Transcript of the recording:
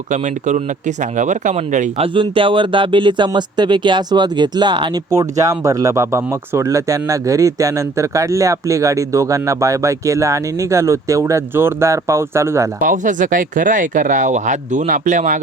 Comment करून नक्की सांगा बरं का मंडळी. अजून त्यावर दाबेलीचा मस्तपैकी आस्वाद घेतला आणि पोट जाम भरलं बाबा. मग सोडलं त्यांना घरी. त्यानंतर काढले आपली गाडी, दोघांना बाय बाय केलं आणि निघालो. तेवढ्यात जोरदार पाऊस चालू झाला. पावसाचं काही खरं आहे का राव, हात धुवून आपल्या माग.